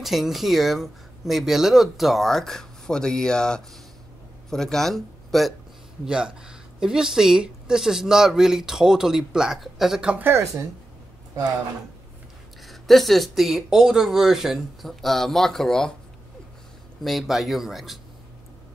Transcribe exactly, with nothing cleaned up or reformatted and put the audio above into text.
Here may be a little dark for the uh, for the gun, but yeah, if you see, this is not really totally black. As a comparison, um, this is the older version, uh, Makarov, made by Umarex.